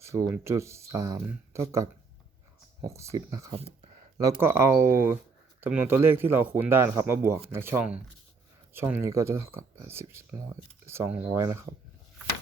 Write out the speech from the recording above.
0.3 เท่ากับ 60 นะครับ แล้วก็เอาจำนวนตัวเลขที่เราคูณได้นะครับ มาบวกในช่อง ช่องนี้ก็จะเท่ากับ 80 100 200 นะครับ